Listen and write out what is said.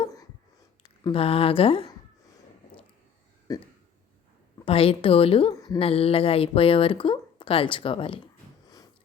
బాగా పై తోలు నల్లగా అయిపోయే వరకు కాల్చుకోవాలి.